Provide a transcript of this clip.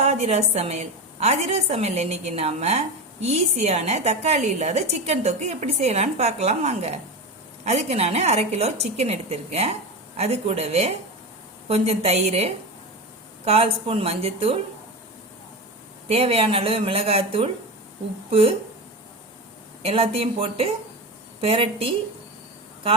ஆதிரா சமையல். ஆதிரா சமையல் இன்னைக்கு நாம ஈஸியான தக்காளி இல்லாத சிக்கன் தொக்கு எப்படி செய்யலாம்னு பார்க்கலாம் வாங்க. அதுக்கு நான் 1/2 கிலோ சிக்கன் எடுத்திருக்கேன். அது கூடவே கொஞ்சம் தயிர், 1/4 ஸ்பூன் மஞ்சத்தூள், தேவையான அளவு மிளகாத்தூள், உப்பு எல்லாத்தையும் போட்டு பெரட்டி.